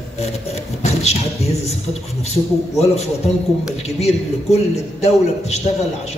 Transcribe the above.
ما تخليش حد يهز ثقتكم في نفسكم ولا في وطنكم الكبير اللي كل الدولة بتشتغل عشان.